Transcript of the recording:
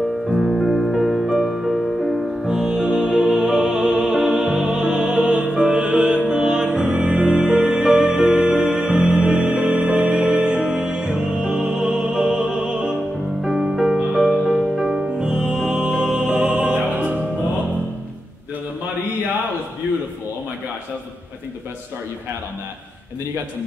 That one's the Maria was beautiful. Oh my gosh, that was, I think, the best start you've had on that. And then you got to